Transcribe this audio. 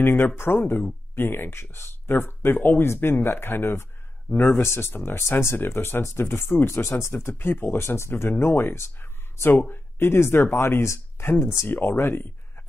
Meaning they're prone to being anxious. They've always been that kind of nervous system. They're sensitive. They're sensitive to foods. They're sensitive to people. They're sensitive to noise. So it is their body's tendency already.